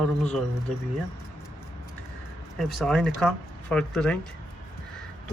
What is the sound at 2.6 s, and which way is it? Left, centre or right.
Speech, centre.